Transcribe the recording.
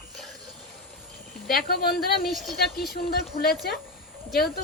দেখো বন্ধুরা, মিষ্টিটা কি সুন্দর ফুলেছে। যেহেতু